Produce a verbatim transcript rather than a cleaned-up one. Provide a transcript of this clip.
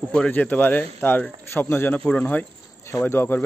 উপরে যেতে পারে, তার স্বপ্ন যেন পূরণ হয়। সবাই দোয়া করবে।